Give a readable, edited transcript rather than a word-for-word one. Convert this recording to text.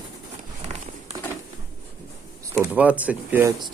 125.